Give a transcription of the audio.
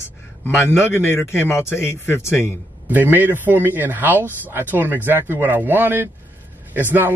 My Nugginator came out to $815. They made it for me in-house. I told them exactly what I wanted. It's not